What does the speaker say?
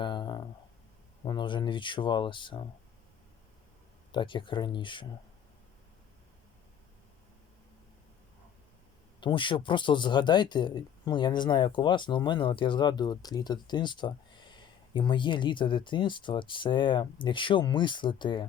Воно вже не відчувалося так, як раніше. Тому що просто от згадайте, ну я не знаю, як у вас, але у мене от я згадую от літо дитинства, і моє літо дитинства — це, якщо мислити.